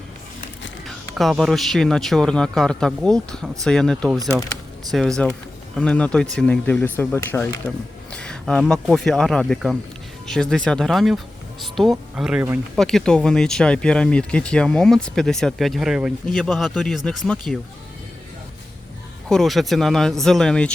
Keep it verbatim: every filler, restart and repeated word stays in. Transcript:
Кава розчинна чорна карта Gold. Це я не то взяв. Це я взяв не на той цінник дивлюся, вибачайте. Макофі Арабіка шістдесят грамів, сто гривень. Пакетований чай пірамідки Tea Moments п'ятдесят п'ять гривень. Є багато різних смаків. Хороша ціна на зелений.